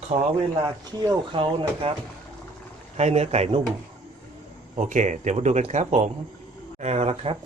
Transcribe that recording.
ขอเวลาเคี่ยวเขานะครับ ให้เนื้อไก่นุ่ม โอเค เดี๋ยวมาดูกันครับผม เอาละครับ